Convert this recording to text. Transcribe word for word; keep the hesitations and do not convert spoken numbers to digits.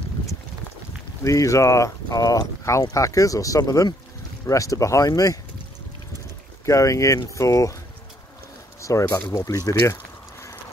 These are our alpacas, or some of them. The rest are behind me. Going in for, sorry about the wobbly video.